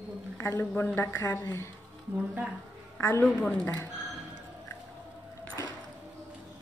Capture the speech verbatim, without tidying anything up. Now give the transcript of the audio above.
आलू बोंडा खा रहे हैं। बोंडा आलू बोंडा।